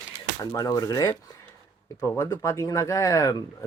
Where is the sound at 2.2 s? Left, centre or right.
Left.